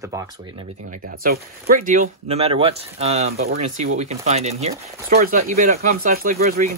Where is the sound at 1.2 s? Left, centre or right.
Right.